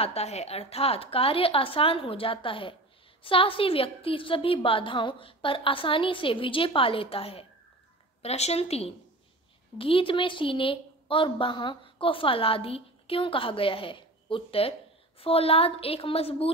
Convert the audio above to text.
आता है, अर्थात कार्य आसान हो जाता है। साहसी व्यक्ति सभी बाधाओं पर आसानी से विजय पा लेता है। प्रश्न 3, गीत में सीने और बाह को फौलादी क्यों कहा गया है? उत्तर, फौलाद एक मजबूत।